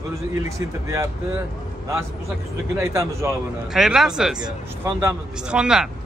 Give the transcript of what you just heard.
150 sentr deyapti. Nasib bo'lsa, kuzda kuni aytamiz javobini. Qayerdansiz? Ishtixondamiz biz. Ishtixondan.